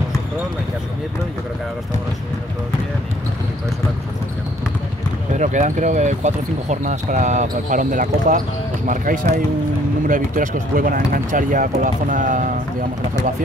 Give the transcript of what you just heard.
Su rol, hay que asumirlo y yo creo que ahora lo estamos asumiendo todos bien y por eso la cosa funciona. Pedro, quedan creo que 4 o 5 jornadas para el parón de la Copa. ¿Os marcáis ahí un número de victorias que os vuelvan a enganchar ya con la zona, digamos, la salvación?